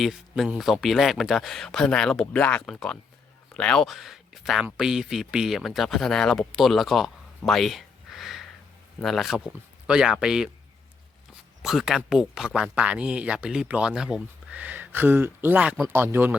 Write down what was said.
1-2 ปีแรกมันจะพัฒนาระบบรากมันก่อน แล้ว3 ปี4 ปีมันจะพัฒนาระบบต้นแล้วก็ใบ นั่นแหละครับผม ก็อย่าไป คือการปลูกผักหวานป่านี่อย่าไปรีบร้อนนะครับผม คือรากมันอ่อนโยนเหมือน